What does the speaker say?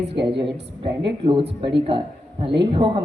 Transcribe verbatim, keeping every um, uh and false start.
Gadgets, branded clothes, बड़ी car, भले ही हो हम।